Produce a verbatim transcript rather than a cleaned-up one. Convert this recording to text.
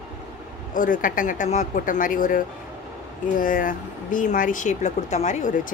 ஒரு கட்டங்கட்டமாக போட்ட மாதிரி ஒரு பி மாதிரி ஷேப்பில் கொடுத்த மாதிரி ஒரு.